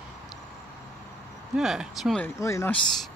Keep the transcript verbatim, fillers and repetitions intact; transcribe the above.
Yeah, it's really, really nice.